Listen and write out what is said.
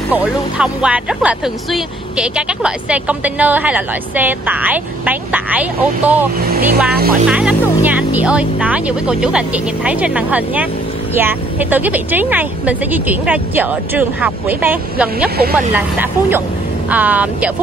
Cộ lưu thông qua rất là thường xuyên, kể cả các loại xe container hay là loại xe tải, bán tải, ô tô đi qua thoải mái lắm luôn nha anh chị ơi. Đó, như quý cô chú và anh chị nhìn thấy trên màn hình nha. Dạ, thì từ cái vị trí này mình sẽ di chuyển ra chợ trường học Ủy ban gần nhất của mình là xã Phú Nhuận, chợ Phú.